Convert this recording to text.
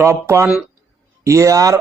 Topcon AR.